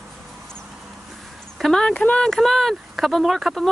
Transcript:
Come on, come on, come on. Couple more, couple more.